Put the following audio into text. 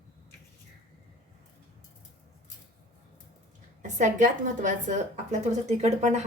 सगळ्यात महत्त्वाचं, आपला थोडंसं तिखटपणा.